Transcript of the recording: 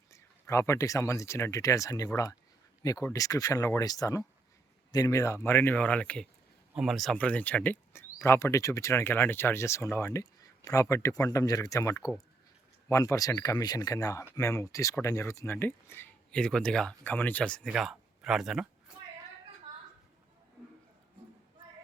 ప్రాపర్టీకి సంబంధించిన డీటెయిల్స్ అన్నీ కూడా మీకు డిస్క్రిప్షన్లో కూడా ఇస్తాను. దీని మీద మరిన్ని వివరాలకి మమ్మల్ని సంప్రదించండి. ప్రాపర్టీ చూపించడానికి ఎలాంటి ఛార్జెస్ ఉండవండి. ప్రాపర్టీ కొనటం జరిగితే మటుకు 1% కమిషన్ కింద మేము తీసుకోవడం జరుగుతుందండి. ఇది కొద్దిగా గమనించాల్సిందిగా ప్రార్థన.